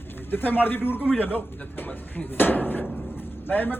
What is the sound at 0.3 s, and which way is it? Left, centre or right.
Speech, left.